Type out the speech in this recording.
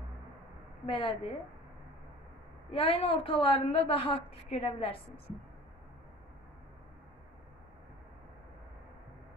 Belədir. Yayın ortalarında daha aktiv görə bilərsiniz.